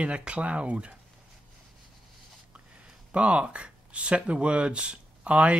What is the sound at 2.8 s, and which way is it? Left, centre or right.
Speech, right.